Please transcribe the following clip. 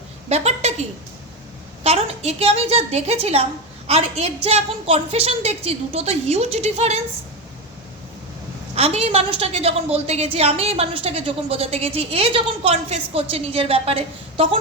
ব্যাপারটা কি? কারণ একে আমি যা দেখেছিলাম আর এর যা এখন কনফেশন দেখছি, দুটো তো হিউজ ডিফারেন্স। আমি এই মানুষটাকে যখন বলতে গেছি, আমি এই মানুষটাকে যখন বোঝাতে গেছি, এ যখন কনফেস করছে নিজের ব্যাপারে, তখন।